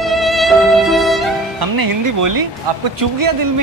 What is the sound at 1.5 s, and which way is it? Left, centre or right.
Speech, right.